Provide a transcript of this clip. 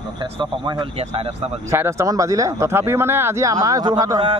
যথেষ্ট সময় হ'ল এতিয়া, 10:30 বাজিলে। 10:30মান বাজিলে, তথাপিও মানে আজি আমাৰ যোৰহাটৰ।